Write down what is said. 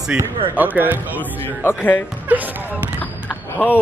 See. Okay. We'll see. Okay. Oh.